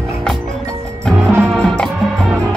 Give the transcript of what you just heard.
(no speech)